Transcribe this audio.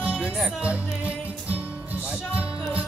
You're next, right? Right?